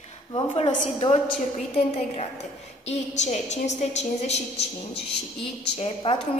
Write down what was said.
Vom folosi două circuite integrate, IC555 și IC